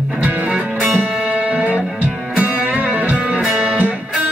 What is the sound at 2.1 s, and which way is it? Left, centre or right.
Music, centre.